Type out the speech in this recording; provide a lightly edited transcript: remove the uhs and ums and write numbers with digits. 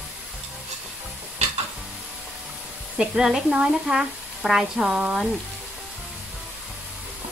ใส่เกลือเล็กน้อยนะคะปลายช้อน